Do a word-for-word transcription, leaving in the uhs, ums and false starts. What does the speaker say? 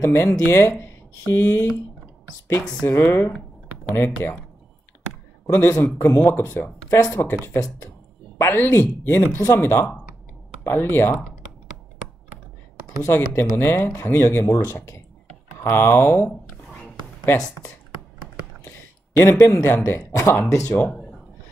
일단 맨 뒤에 he speaks를 보낼게요. 그런데 여기서 그 뭐밖에 없어요? fast밖에 없죠. fast. 빨리. 얘는 부사입니다. 빨리야. 부사기 때문에 당연히 여기에 뭘로 시작해? How fast. 얘는 빼면 돼, 안 돼? 안 되죠.